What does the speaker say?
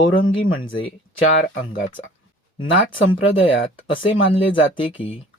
चौरंगी म्हणजे चार अंगाचा. नाथ संप्रदायात असे मानले जाते की.